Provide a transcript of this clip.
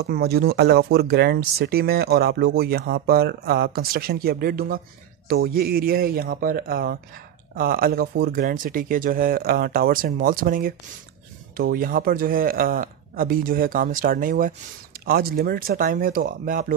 मौजूद हूँ अल Ghafoor grand city में और आप लोगों को यहाँ पर कंस्ट्रक्शन की अपडेट दूंगा। तो ये एरिया है, यहाँ पर अल गफूर ग्रैंड सिटी के जो है towers and malls बनेंगे। तो यहाँ पर जो है अभी जो है काम स्टार्ट नहीं हुआ है। आज लिमिटेड सा टाइम है तो मैं आप लोगों।